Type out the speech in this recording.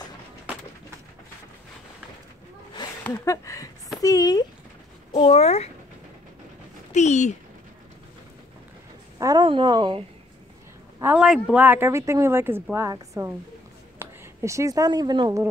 C or D. I don't know. I like black. Everything we like is black, so. And she's not even a little.